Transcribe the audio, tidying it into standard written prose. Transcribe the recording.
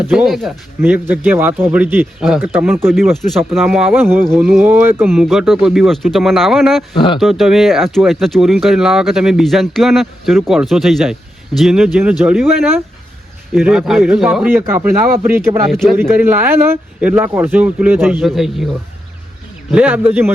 જો, મેં એક જગ્યાએ વાત સાંભળી હતી કે તમને કોઈ બી વસ્તુ સપનામાં આવે, હોનું હોય કે મુગટ હોય, કોઈ બી વસ્તુ તમને આવે ને, તો તમે આ એટલા ચોરી કરીને લાવો કે તમે બીજાને કહો ને તો એનું કોલસો થઈ જાય. જેને જેને જડ્યું હોય ને એને એકલો એને જ વાપરીએ કે આપણે ના વાપરીએ કે, પણ આપણે ચોરી કરીને લાયા ને એટલે આ કોલસો પેલો થઈ ગયો. થઈ ગયો. લે આ બધી.